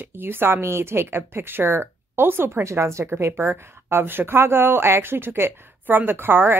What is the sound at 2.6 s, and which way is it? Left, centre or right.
Speech, right.